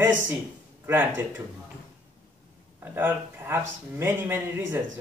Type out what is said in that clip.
Mercy granted to me. And there are perhaps many, many reasons.